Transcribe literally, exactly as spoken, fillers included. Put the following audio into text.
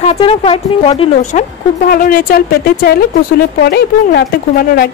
Hajera whitening body lotion খুব ভালো result পেতে চাইলে গোসলের পরে এবং রাতে ঘুমানোর আগে।